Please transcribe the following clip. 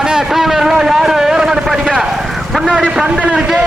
Two வீலர்ல யாரு ஓரம் அனுப்பாதீங்க. முன்னாடி பந்தல் இருக்கு.